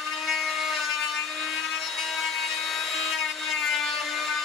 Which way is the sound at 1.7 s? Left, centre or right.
Centre.